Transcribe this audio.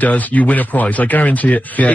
Does, you win a prize. I guarantee it. Yeah.